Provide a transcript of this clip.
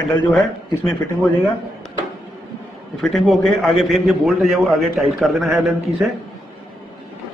Handle जो है इसमें फिटिंग हो जाएगा। फिटिंग होके आगे फिर ये बोल्ट है वो आगे टाइट कर देना है एलन की से।